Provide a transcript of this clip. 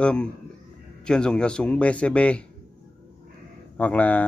Ơm chuyên dùng cho súng BCB hoặc là.